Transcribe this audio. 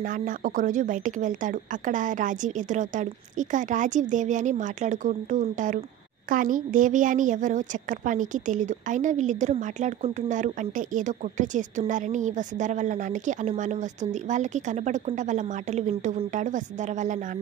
నాన్న ఒకరోజు బయటికి వెళ్తాడు. అక్కడ రాజీవ్ ఎదురవుతాడు. ఇక రాజీవ్ దేవయాని మాట్లాడుకుంటూ ఉంటారు. కానీ దేవయాని ఎవరో చక్రపాణికి తెలీదు. అయినా వీళ్ళిద్దరూ మాట్లాడుకుంటున్నారు అంటే ఏదో కుట్ర చేస్తున్నారని వసుధర వాళ్ళ నాన్నకి అనుమానం వస్తుంది. వాళ్ళకి కనబడకుండా వాళ్ళ మాటలు వింటూ ఉంటాడు వసుధర వాళ్ళ నాన్న.